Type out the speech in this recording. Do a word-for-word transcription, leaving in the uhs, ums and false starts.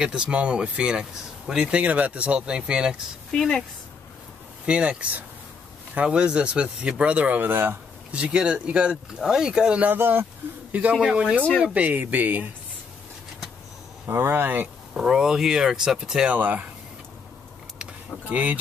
Get this moment with Phoenix. What are you thinking about this whole thing, Phoenix? Phoenix. Phoenix, how is this with your brother over there? Did you get a? You got a? Oh, you got another. You got one when She got one you were a baby. Yes. All right, we're all here except for Taylor. Gage.